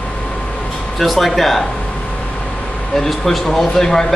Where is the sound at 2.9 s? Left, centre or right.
Centre.